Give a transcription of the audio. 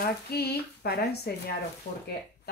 Aquí para enseñaros, porque